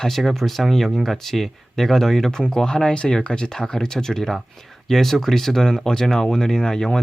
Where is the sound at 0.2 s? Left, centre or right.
Centre.